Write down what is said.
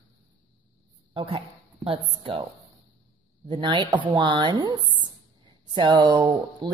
Okay, let's go. The Knight of Wands. So